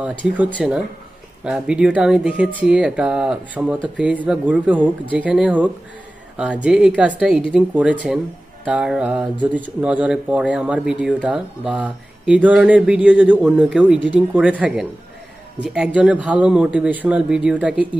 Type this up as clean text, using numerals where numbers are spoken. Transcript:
ঠিক হচ্ছে না। ভিডিওটা আমি দেখেছি একটা সম্ভবত পেজ বা গ্রুপে হোক, যেখানে হোক, যে এই কাজটা এডিটিং করেছেন তার যদি নজরে পড়ে আমার ভিডিওটা বা এই ধরনের ভিডিও যদি অন্য কেউ এডিটিং করে থাকেন, যে একজনের ভালো মোটিভেশনাল ভিডিওটাকে।